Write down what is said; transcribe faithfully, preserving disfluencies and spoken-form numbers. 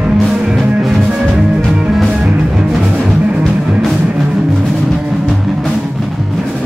(no speech)